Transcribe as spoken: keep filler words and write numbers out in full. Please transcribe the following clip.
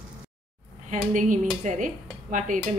හැන්දෙන් හිමින් සැරේ වටේට.